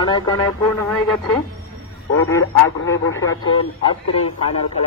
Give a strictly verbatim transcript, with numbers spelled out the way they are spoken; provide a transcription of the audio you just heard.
কণায় কণায় পূর্ণ হয়ে গেছে। ওদের আগ্রহে বসে আছেন আজকের এই ফাইনাল খেলা।